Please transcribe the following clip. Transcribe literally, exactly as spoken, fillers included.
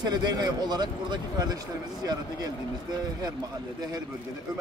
Derneği olarak buradaki kardeşlerimizi ziyarete geldiğimizde her mahallede, her bölgede Ömer